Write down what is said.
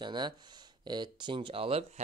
Dənə ting alıb.